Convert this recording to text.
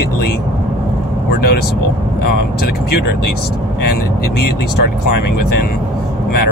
Were noticeable, to the computer at least, and it immediately started climbing within a matter